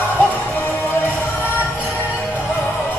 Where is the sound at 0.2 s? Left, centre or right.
Left.